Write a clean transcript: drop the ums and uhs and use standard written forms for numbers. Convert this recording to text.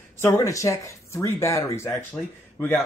So we're gonna check three batteries actually. We got